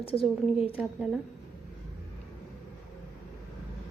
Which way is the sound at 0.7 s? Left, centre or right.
Centre.